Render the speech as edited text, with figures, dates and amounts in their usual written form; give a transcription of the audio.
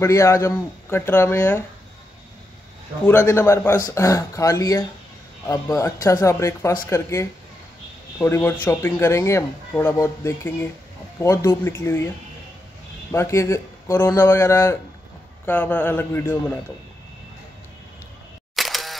बढ़िया, आज हम कटरा में हैं। पूरा दिन हमारे पास खाली है। अब अच्छा सा ब्रेकफास्ट करके थोड़ी बहुत शॉपिंग करेंगे हम, थोड़ा बहुत देखेंगे। बहुत धूप निकली हुई है। बाकी कोरोना वगैरह का मैं अलग वीडियो बनाता हूँ।